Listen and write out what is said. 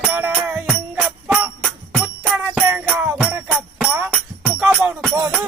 கடை எங்கப்பா, முத்தன தேங்காய் உனக்கப்பா, முக்கா பவுனு தோடு.